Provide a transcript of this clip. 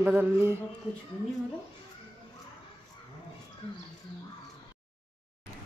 बदल ली। कुछ भी नहीं हो रहा।